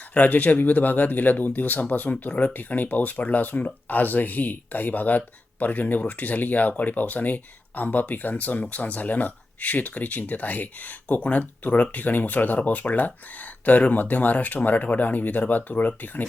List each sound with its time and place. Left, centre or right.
0.1 s speech: left